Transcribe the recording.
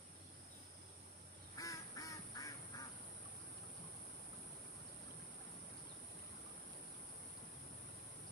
(no speech)